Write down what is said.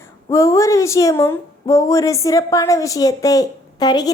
ஒவ்வொரு விஷயமும் ஒவ்வொரு சிறப்பான விஷயத்தை தருகிறது.